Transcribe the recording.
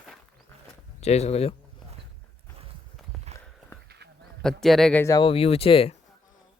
જોઈ શકો છો. અત્યારે ગાઈઝ આવો વ્યૂ છે.